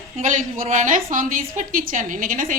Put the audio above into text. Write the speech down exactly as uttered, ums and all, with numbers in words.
உங்களில் ஒருவரான Shanthi's food kitchen. இன்னைக்கு என்ன செய்ய